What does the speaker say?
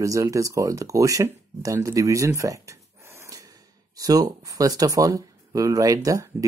Result is called the quotient, then the division fact. So first of all, we will write the